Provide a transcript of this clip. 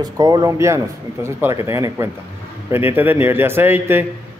Colombianos, entonces para que tengan en cuenta. Pendientes del nivel de aceite.